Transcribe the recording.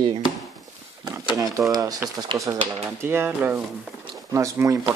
Y tiene todas estas cosas de la garantía. Luego no es muy importante.